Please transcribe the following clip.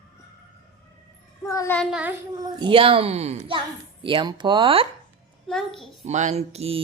मला नाही. M. M. M for monkey. Monkey.